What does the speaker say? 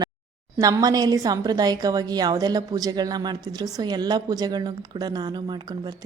ನಮ್ಮ ಮನೆಯಲ್ಲಿ ಸಾಂಪ್ರದಾಯಿಕವಾಗಿ ಯಾವುದೆಲ್ಲ ಪೂಜೆಗಳನ್ನ ಮಾಡ್ತಿದ್ರು, ಸೊ ಎಲ್ಲ ಪೂಜೆಗಳನ್ನೂ ಕೂಡ ನಾನು ಮಾಡ್ಕೊಂಡು ಬರ್ತೀನಿ.